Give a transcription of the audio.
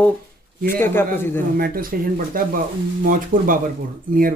ये क्या प्रोसीजर है? मेट्रो स्टेशन पड़ता है मौजपुर बाबरपुर नियर।